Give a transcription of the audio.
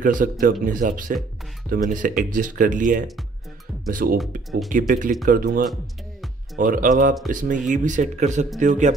कर सकते हो अपने हिसाब से। तो मैंने इसे एडजस्ट कर लिया है, मैं इसे ओके पे क्लिक कर दूंगा। और अब आप इसमें ये भी सेट कर सकते हो कि।